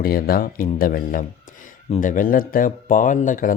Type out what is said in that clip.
தான் இந்த வெல்லம். இந்த வெல்லத்தை பாலில் கலந்து.